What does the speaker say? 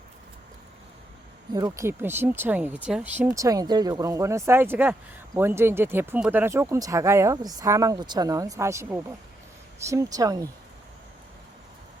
요렇게 이쁜 심청이, 그죠? 심청이들 요런 거는 사이즈가 먼저 이제 대품보다는 조금 작아요. 그래서 49,000원, 45번 심청이.